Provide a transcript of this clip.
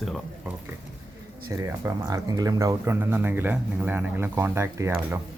Okay, ശരി. അപ്പം ആർക്കെങ്കിലും ഡൗട്ട് ഉണ്ടെന്നുണ്ടെങ്കിൽ നിങ്ങളെ ആണെങ്കിലും കോൺടാക്ട് ചെയ്യാമല്ലോ.